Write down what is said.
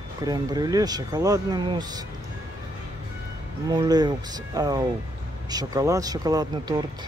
Крем-брюле, шоколадный мусс, мулеукс ау шоколад, шоколадный торт.